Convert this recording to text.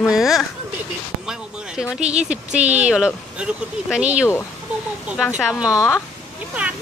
มื้อ ถึงวันที่ 24อยู่ลูก ตอนนี้อยู่ บางสามหมอ